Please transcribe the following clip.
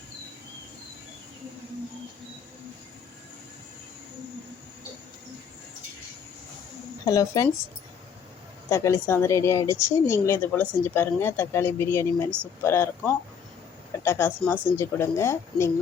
Hello friends, தக்காளி சாதம் ready ஆகிடுச்சு. நீங்களும் இது போல் செஞ்சு பாருங்கள். தக்காளி பிரியாணி மாதிரி சூப்பராக இருக்கும். அட்டகாசமாக செஞ்சு கொடுங்க. நீங்களும்.